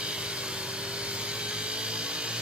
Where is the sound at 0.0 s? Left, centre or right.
Right.